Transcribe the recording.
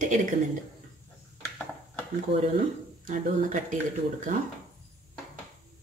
എടുക്കുന്നുണ്ട്. നമുക്ക് ഓരോന്നും നടുവൊന്ന് കട്ട് ചെയ്തിട്ട് കൊടുക്കാം.